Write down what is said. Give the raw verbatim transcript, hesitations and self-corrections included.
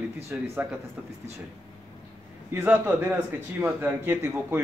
Аналитичари, сакате статистичари. И затоа денеска ќе имате анкети во кои